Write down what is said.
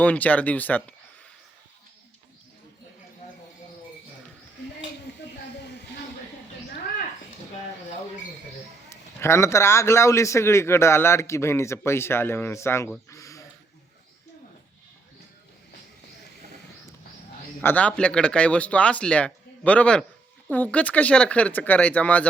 2-4 दिवसात. हा ना, तर आग लावली सगळीकडं लाडकी बहिणीचे पैसे आले म्हणून सांगून. आता आपल्याकडं काही वस्तू असल्या बरोबर, उगच कशाला खर्च करायचा माझा.